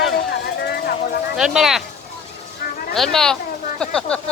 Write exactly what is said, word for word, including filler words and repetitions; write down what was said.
เล่นมาล่ะ เล่นมา